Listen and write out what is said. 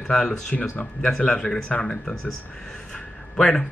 Entrada a los chinos, ¿no? Ya se las regresaron, entonces. Bueno.